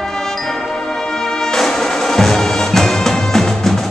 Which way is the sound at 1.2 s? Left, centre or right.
Centre.